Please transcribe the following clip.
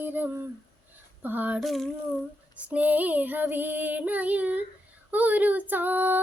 പാടുന്നു സ്നേഹവീണയിൽ ഒരു.